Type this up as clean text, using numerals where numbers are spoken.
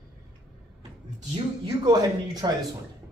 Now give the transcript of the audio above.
You go ahead and you try this one.